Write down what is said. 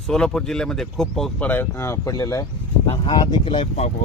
सोलापूर जिल्ह्यामध्ये खूप पाऊस पडलेला आहे आणि हा देखील आहे.